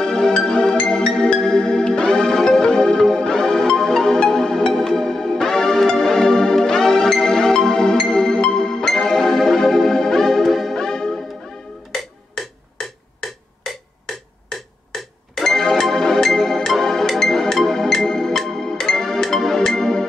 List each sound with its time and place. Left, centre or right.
0.0 s music: centre
10.8 s music: centre
14.9 s music: centre